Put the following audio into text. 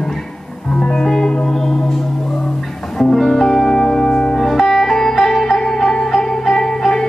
(no speech)